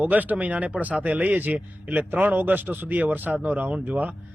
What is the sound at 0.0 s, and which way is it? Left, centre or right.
A man's voice, right.